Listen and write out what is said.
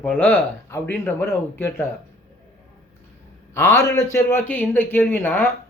அப்படின்ற மாதிரி அவங்க கேட்டார். 6 லட்ச ரூபாய்க்கு இந்த கேள்வினா.